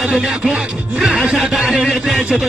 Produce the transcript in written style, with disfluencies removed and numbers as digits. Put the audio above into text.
Minha Glock, rajada remetente, eu tô.